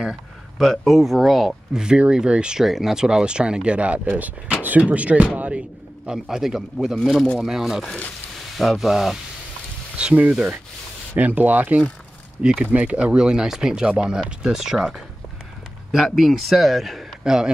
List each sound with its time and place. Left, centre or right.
0.6 s speech: centre
2.6 s speech: centre
6.1 s speech: centre
9.9 s speech: right
12.4 s speech: centre
12.6 s speech: right